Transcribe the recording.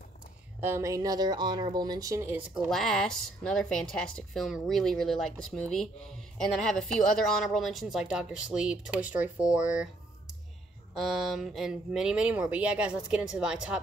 Another honorable mention is Glass, another fantastic film. Really, really like this movie. And then I have a few other honorable mentions like Dr. Sleep, Toy Story 4, and many, many more. But yeah, guys, let's get into my top